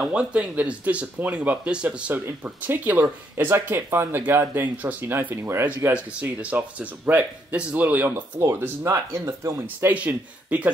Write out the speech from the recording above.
Now, one thing that is disappointing about this episode in particular is I can't find the goddamn trusty knife anywhere. As you guys can see, this office is a wreck. This is literally on the floor. This is not in the filming station because